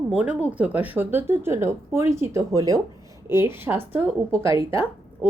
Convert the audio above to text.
মনোমুগ্ধকর সৌন্দর্যের জন্য পরিচিত হলেও এর স্বাস্থ্য উপকারিতা ও